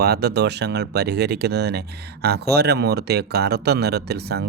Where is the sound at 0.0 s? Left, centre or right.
Right.